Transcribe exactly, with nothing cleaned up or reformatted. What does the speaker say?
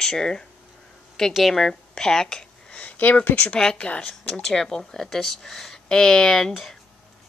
Good gamer pack. Gamer picture pack. God, I'm terrible at this. And.